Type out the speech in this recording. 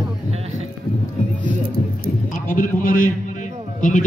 आप अविलंब हमारे कमेटी।